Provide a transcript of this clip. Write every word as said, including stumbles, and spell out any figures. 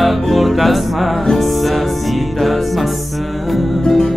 Sabor das massas e das maçãs.